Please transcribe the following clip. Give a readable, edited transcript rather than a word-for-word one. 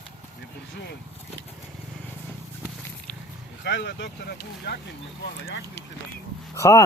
Не буржун. Михайла доктора був, як він, Микола, як він ти називав? Хан.